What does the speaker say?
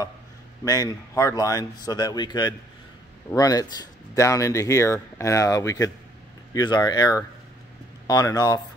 main hard line so that we could run it down into here, and we could use our air on and off.